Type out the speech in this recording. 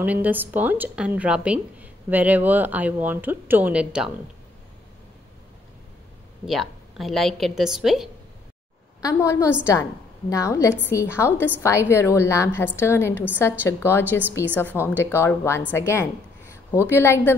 In the sponge and rubbing wherever I want to tone it down. Yeah, I like it this way. I'm almost done. Now let's see how this 5-year-old lamp has turned into such a gorgeous piece of home decor once again. Hope you like the